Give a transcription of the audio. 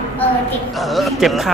เออเจ็บ เจ็บเข่า